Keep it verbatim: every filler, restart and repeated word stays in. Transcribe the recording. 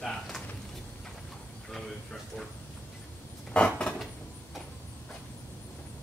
Stop. Let me truck board.